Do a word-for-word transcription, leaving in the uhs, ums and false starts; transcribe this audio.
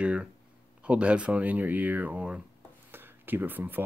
Hold the headphone in your ear or keep it from falling.